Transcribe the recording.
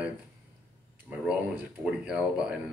Am I wrong? Is it 40 caliber? I don't